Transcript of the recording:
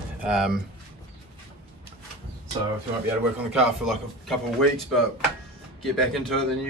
So I won't be able to work on the car for like a couple of weeks, but get back into it, the new